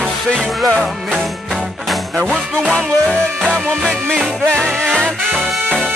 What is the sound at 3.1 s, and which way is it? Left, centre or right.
Music, centre.